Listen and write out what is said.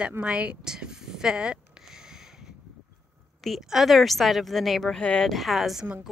That might fit. The other side of the neighborhood has